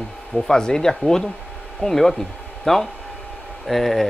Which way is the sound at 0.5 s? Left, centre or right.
Centre.